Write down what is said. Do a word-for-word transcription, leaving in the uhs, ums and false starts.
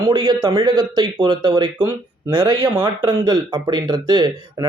நம்முடைய தமிழகத்தை பொறுத்த வரைக்கும் நிறைய மாற்றங்கள் அப்படின்றது.